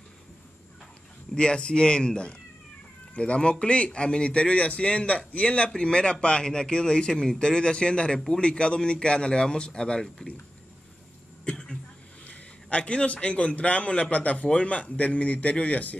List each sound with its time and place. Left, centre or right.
1.3 s a man's voice: centre
11.4 s cough: centre
12.3 s a man's voice: left